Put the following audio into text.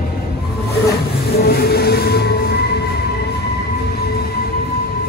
(no speech)